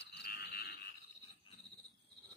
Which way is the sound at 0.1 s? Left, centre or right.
Left.